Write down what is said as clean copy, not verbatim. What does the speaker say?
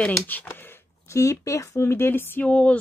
Diferente. Que perfume delicioso.